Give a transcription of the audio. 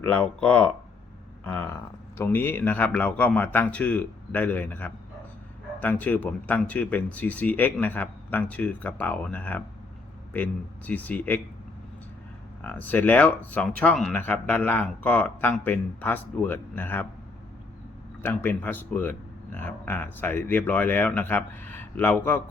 เราก็ ตรงนี้นะครับเราก็มาตั้งชื่อได้เลยนะครับ ตั้งชื่อผมตั้งชื่อเป็น CCX นะครับ ตั้งชื่อกระเป๋านะครับ เป็น CCX เสร็จแล้ว 2 ช่องนะครับ ด้านล่างก็ตั้งเป็น password นะครับ ตั้งเป็น password นะครับใส่เรียบร้อยแล้วนะครับ เราก็